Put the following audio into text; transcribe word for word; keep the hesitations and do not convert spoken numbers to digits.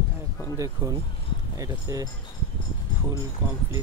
এখন দেখুন এটাতে ফুল কমপ্লিট।